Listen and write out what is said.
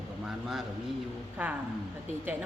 ก็มานมาก็มีอยู่ ค่ะ ก็ดีใจน